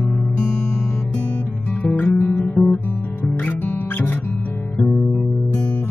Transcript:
(no speech)